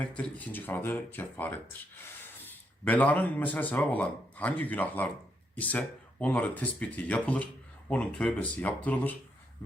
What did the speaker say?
İkinci kanadı kefarettir. Belanın inmesine sebep olan hangi günahlar ise onların tespiti yapılır, onun tövbesi yaptırılır.